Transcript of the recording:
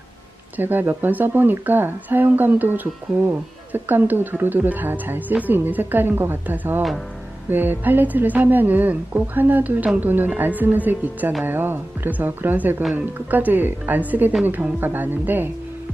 제가 몇 번 써보니까 사용감도 좋고 색감도 두루두루 다 잘 쓸 수 있는 색깔인 것 같아서, 왜 팔레트를 사면은 꼭 하나 둘 정도는 안 쓰는 색이 있잖아요. 그래서 그런 색은 끝까지 안 쓰게 되는 경우가 많은데,